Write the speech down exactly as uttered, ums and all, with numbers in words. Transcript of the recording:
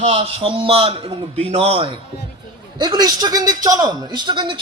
সম্মান এবং বিনয়, এগুলো ইষ্টকেন্দ্রিক চলন, ইষ্টকেন্দ্রিক।